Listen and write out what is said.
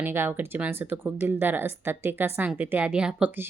आणि गावाकडची माणसं तर खूप दिलदार असतात, ते का सांगते ते आधी हा पक्षी.